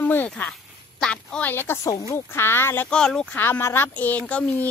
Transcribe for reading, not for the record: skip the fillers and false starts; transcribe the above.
มื้อค่ะ ตัดอ้อยแล้วก็ส่งลูกค้า แล้วก็ลูกค้ามารับเองก็มี